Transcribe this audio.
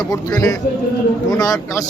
পড়তে গেলে ডোনার।